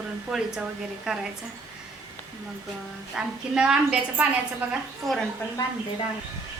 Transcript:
पुरणपोळीचं वगैरे करायचं. मग आणखीन आंब्याच्या पाण्याचं बघा तोरण पण बांधले.